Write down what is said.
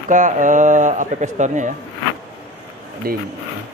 Buka App Store-nya ya. Loading.